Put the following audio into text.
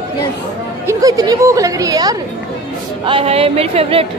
Yes, इनको इतनी भूख लग रही है यार। आय हाय मेरी फेवरेट।